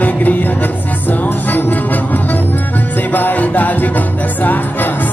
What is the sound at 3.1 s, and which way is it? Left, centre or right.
Music, left.